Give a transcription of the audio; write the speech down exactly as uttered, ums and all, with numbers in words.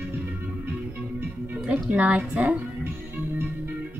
A bit lighter.